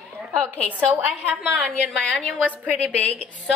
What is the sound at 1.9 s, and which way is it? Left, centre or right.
Speech, centre.